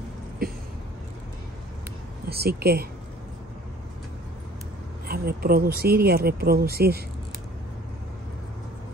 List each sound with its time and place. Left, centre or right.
0.4 s a sound: right
2.2 s speech: right
5.0 s speech: right